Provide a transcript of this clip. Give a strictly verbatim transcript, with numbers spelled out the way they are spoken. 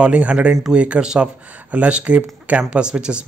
Sprawling one hundred two acres of a lush green campus, which is